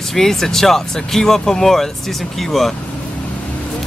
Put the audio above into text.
Which means to chop. So kiwa pa more. Let's do some kiwa.